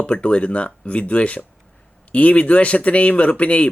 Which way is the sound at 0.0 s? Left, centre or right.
Left.